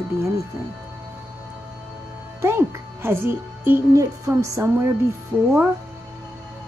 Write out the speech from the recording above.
Be anything. Think, has he eaten it from somewhere before?